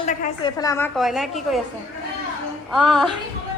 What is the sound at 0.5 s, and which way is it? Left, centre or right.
A woman's voice, centre.